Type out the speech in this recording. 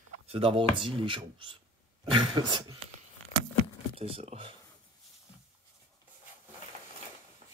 C'est d'avoir dit les choses. C'est ça.